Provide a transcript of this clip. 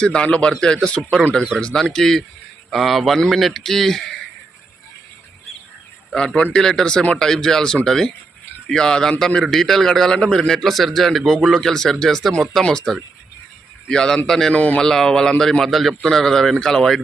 దానిలో భర్తీ అయితే సూపర్ ఉంటుంది ఫ్రెండ్స్. దానికి 1 మినిట్కి 20 లెటర్స్ ఏమో టైప్ చేయాల్సి ఉంటుంది. ఇక అదంతా మీరు డీటెయిల్గా అడగాలంటే మీరు నెట్లో సెర్చ్ చేయండి, గూగుల్లోకి వెళ్ళి సెర్చ్ చేస్తే మొత్తం వస్తుంది. ఇక అదంతా నేను మళ్ళీ వాళ్ళందరి మధ్యలో చెప్తున్నారు కదా వెనకాల వైట్.